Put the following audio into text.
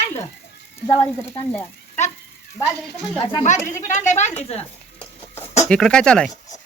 जवारीचं पीठ आणलंय. बाजरीचं म्हणलं, बाजरीचं पीठ आणलंय बाजरीचं. इकडं काय चालाय?